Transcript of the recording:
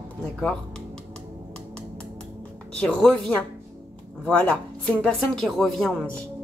D'accord? Qui revient. Voilà. C'est une personne qui revient, on me dit.